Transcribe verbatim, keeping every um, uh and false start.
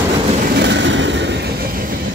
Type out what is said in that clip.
(no speech)